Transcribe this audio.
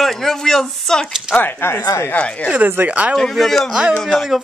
Your wheels suck. All right. Look at this thing. I will be able to go.